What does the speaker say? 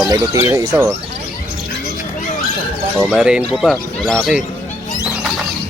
May lutino isa oh. Oh, may rainbow pa, lalaki.